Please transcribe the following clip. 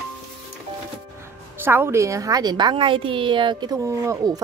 Sau đến 2 đến 3 ngày thì cái thùng ủ.